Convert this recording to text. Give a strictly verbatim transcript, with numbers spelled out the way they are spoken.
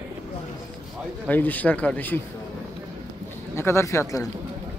Hayırlı işler kardeşim. Ne kadar fiyatları?